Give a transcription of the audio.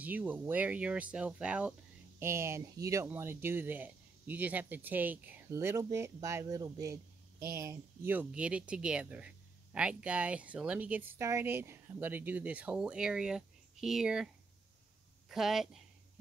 You will wear yourself out, and you don't want to do that. You just have to take little bit by little bit and you'll get it together. All right, guys, so let me get started. I'm going to do this whole area here, cut.